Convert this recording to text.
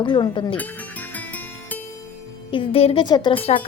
ఉంటుంది. ఇది దీర్ఘచతురస్రాకారంలో.